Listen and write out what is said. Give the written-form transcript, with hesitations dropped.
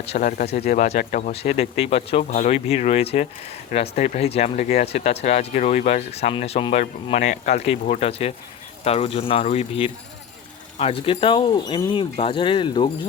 পাঠশালার কাছে যে বাজারটা বসে, দেখতেই পাচ্ছ ভালোই ভিড় রয়েছে, রাস্তায় প্রায় জ্যাম লেগে আছে। তাছাড়া আজকে রবিবার, সামনে সোমবার, মানে কালকেই ভোট আছে, তার জন্য আরোই ভিড়। আজকে তাও এমনি বাজারের লোকজন।